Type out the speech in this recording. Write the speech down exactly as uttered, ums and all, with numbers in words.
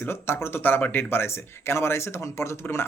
তারপরে তো তারা আবার ডেট বাড়াইছে। কেন বাড়াইছে? তখন পর্যাপ্ত পরিমাণে।